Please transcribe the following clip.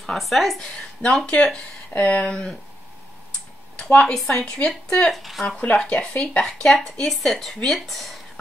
Française. Donc, 3 et 5, 8 en couleur café par 4 et 7, 8.